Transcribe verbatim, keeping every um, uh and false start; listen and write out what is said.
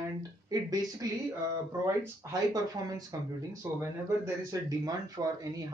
And it basically uh, provides high performance computing. So whenever there is a demand for any